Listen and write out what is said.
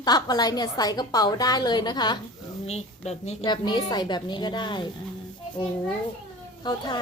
ตับอะไรเนี่ยใส่กระเป๋าได้เลยนะคะ นี่แบบนี้ แบบนี้ใส่แบบนี้ก็ได้ โอ้เข้าท่า